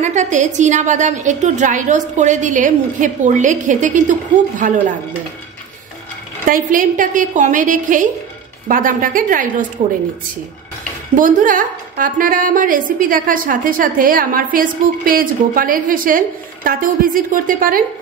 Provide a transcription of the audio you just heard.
রান্নাটাতে চীনা বাদাম একটু ড্রাই রোস্ট করে দিলে মুখে পড়লে খেতে কিন্তু খুব ভালো লাগবে। তাই ফ্লেমটাকে কমে রেখেই বাদামটাকে ড্রাই রোস্ট করে নিচ্ছি। বন্ধুরা, আপনারা আমার রেসিপি দেখার সাথে সাথে আমার ফেসবুক পেজ গোপালের হেসেল, তাতেও ভিজিট করতে পারেন।